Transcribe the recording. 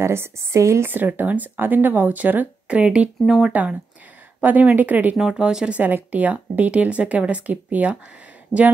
That is sales returns. അതിന്റെ voucher credit നോട്ടാണ്. അപ്പോൾ അതിനുവേണ്ടി credit note voucher select ചെയ്യുക, ഡീറ്റെയിൽസ് ഒക്കെ ഇവിടെ സ്കിപ്പ് ചെയ്യുക. ജേണൽ.